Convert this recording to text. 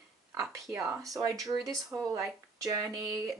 up here. So I drew this whole like journey.